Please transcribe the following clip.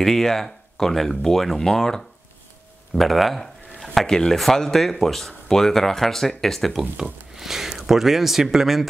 Alegría, con el buen humor, ¿verdad? A quien le falte, pues puede trabajarse este punto. Pues bien, simplemente.